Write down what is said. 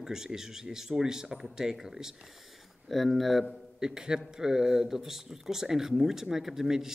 Is, dus historische apotheker is. En ik heb, dat kostte enige moeite, maar ik heb de